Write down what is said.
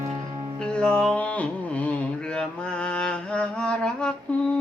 ล่องเรือมาหารัก